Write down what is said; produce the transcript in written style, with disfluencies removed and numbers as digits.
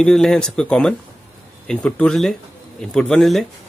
भी रिले हैं सबके common, input 2 relay, input 1 relay.